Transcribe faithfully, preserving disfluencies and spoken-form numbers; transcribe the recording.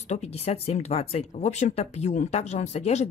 сто пятьдесят семь двадцать. В общем-то, пью. Также он содержит